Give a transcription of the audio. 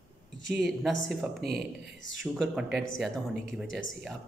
ये न सिर्फ अपने शुगर कंटेंट ज़्यादा होने की वजह से आप।